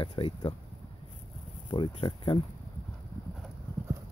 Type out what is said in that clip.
Illetve itt a polytracken.